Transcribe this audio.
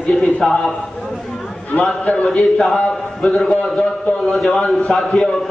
सिद्दीकी साहब, मास्टर मजीद साहब, बुजुर्गों, दोस्तों, नौजवान साथियों।